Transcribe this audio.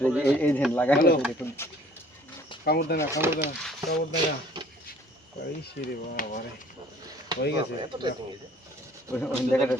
এই ধ্যান লাগাই দেখুন। কামড় দেনা, কামড় দেনা, কামড় দেনা। এই রে বাবা রে, হয়ে গেছে। ওই দেখা।